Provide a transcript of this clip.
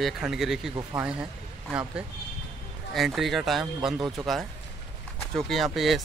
ये खंडगिरी की गुफाएं हैं। यहाँ पे एंट्री का टाइम बंद हो चुका है, क्योंकि यहाँ पे ये